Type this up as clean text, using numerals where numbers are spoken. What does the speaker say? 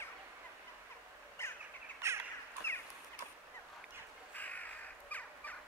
(no speech)